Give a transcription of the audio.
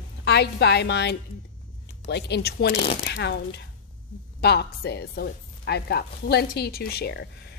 I buy mine like in 20-pound boxes, so I've got plenty to share.